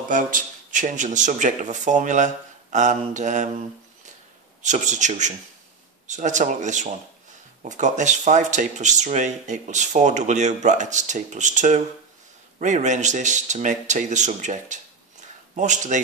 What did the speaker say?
About changing the subject of a formula and substitution. So let's have a look at this one. We've got this 5t plus 3 equals 4w brackets t plus 2. Rearrange this to make t the subject. Most of these